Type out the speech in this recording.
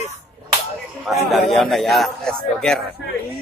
Mas Daryono ya, Es Doger.